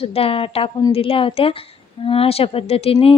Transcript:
सुद्धा टाकून दिल्या होत्या अशा पद्धतीने.